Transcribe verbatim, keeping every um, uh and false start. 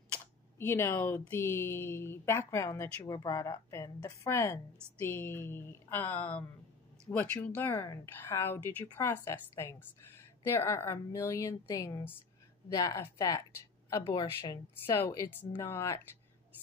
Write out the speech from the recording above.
You know, the background that you were brought up in, the friends, the, um, what you learned, how did you process things. There are a million things that affect abortion. So it's not